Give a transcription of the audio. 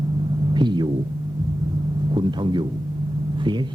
พี่อยู่ คุณทองอยู่ เสีย